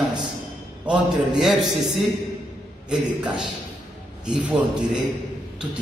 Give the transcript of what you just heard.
Entre les FCC et les CACH. Il faut enterrer toutes.